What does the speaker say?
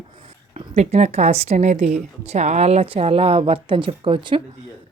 పెట్టిన కాస్ట్ అనేది చాలా చాలా వర్త్ అని చెప్పుకోవచ్చు.